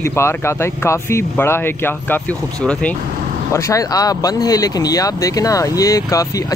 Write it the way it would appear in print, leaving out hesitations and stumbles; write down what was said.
Park आता है, काफ़ी बड़ा है, क्या काफ़ी खूबसूरत है और शायद बंद है, लेकिन ये आप देखें ना, ये काफ़ी।